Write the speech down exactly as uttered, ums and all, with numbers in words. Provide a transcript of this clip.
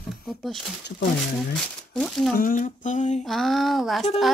Opo siya. Sa pa na. No. Ah, last.